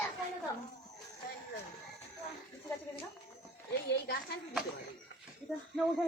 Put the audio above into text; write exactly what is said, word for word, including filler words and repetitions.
এই এই গাছটা দিতে পারি। না, ওখানে।